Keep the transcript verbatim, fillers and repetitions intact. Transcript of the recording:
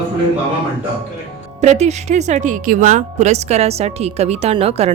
फुले मामा म्हणतात. प्रतिष्ठेसाठी किंवा पुरस्कारासाठी कविता न.